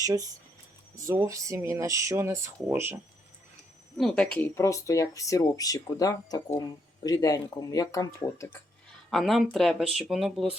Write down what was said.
Щось зовсім ні на що не схоже. Ну, такий, просто як в сиропчику, да? Такому ріденькому, як компотик. А нам треба, щоб воно було.